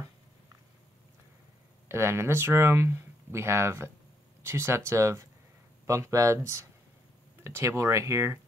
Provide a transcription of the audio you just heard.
And then in this room, we have two sets of bunk beds, a table right here.